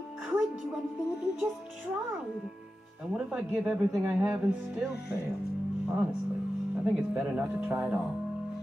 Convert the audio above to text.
Could do anything if you just tried. And what if I give everything I have and still fail? Honestly, I think it's better not to try at all.